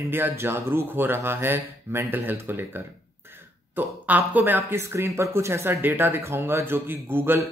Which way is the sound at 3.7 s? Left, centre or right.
Right.